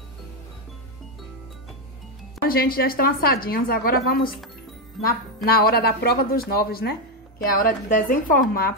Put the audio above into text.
Gente, já estão assadinhos. Agora vamos na hora da prova dos novos, né? Que é a hora de desenformar.